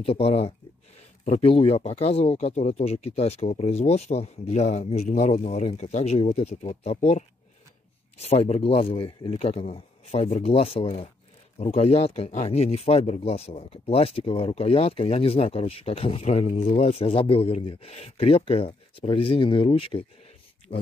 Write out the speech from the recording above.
Топора. Про пилу я показывал, которая тоже китайского производства для международного рынка. Также и вот этот вот топор с файберглазовой, или как она, файбергласовая рукоятка. А, не файбергласовая, пластиковая рукоятка. Я не знаю, короче, как она правильно называется, я забыл, вернее. Крепкая, с прорезиненной ручкой.